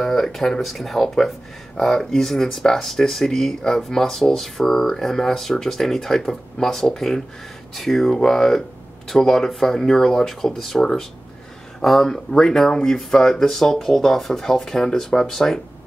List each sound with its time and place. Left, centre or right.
0.0 s speech: centre